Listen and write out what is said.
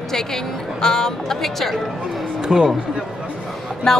Taking a picture. Cool. Now.